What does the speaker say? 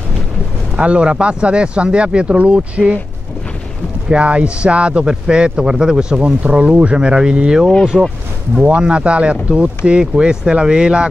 Allora, passa adesso Andrea Pietrolucci che ha issato, perfetto, guardate questo controluce meraviglioso. Buon Natale a tutti, questa è la vela.